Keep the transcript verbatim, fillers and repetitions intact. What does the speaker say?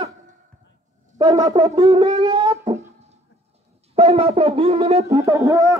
তাই মাত্র দুই মিনিট, তাই মাত্র দুই মিনিট।